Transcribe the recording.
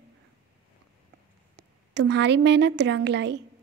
तुम्हारी मेहनत रंग लाई।